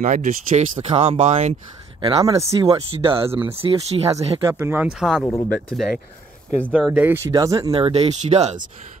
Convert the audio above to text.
And I just chase the combine, and I'm going to see what she does. I'm going to see if she has a hiccup and runs hot a little bit today, because there are days she doesn't and there are days she does.